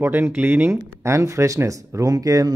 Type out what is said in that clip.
Important cleaning and freshness. রুমকে।